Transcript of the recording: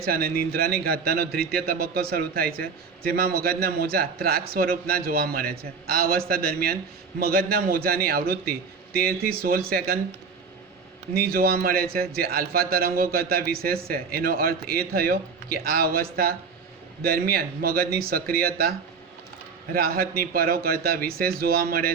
છે અને નિંદ્રાની ગાઢતાનો દ્વિતીય તબક્કો શરૂ થાય છે, જેમાં મગજના મોજા ત્રાક સ્વરૂપના જોવા મળે છે. આ અવસ્થા દરમિયાન મગજના મોજાની આવૃત્તિ 13થી 16 સેકન્ડની જોવા મળે છે, જે આલ્ફા તરંગો કરતાં વિશેષ છે. એનો અર્થ એ થયો કે આ અવસ્થા દરમિયાન મગજની સક્રિયતા રાહતની પળો કરતાં વિશેષ જોવા મળે.